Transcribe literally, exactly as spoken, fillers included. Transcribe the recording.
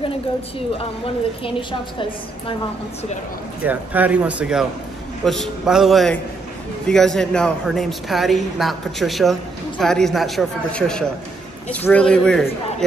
We're gonna go to um, one of the candy shops because my mom wants to go to one. Yeah, Patty wants to go. Which, by the way, if you guys didn't know, her name's Patty, not Patricia. Patty's not short for Patricia. It's, it's really weird.